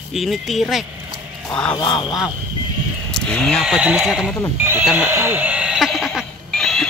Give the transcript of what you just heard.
Ini T-Rex. Wow, wow, wow. Ini apa jenisnya teman-teman? Kita nggak tahu.